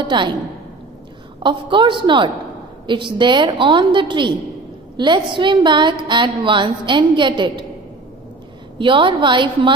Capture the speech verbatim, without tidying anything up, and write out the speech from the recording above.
Time. Of course not. It's there on the tree. Let's swim back at once and get it. Your wife must.